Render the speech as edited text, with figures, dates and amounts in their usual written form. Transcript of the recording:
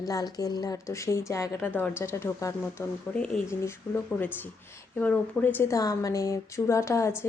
লালকেল্লার, তো সেই জায়গাটা দরজাটা ঢোকার মতন করে এই জিনিসগুলো করেছি। এবার ওপরে যে মানে চূড়াটা আছে।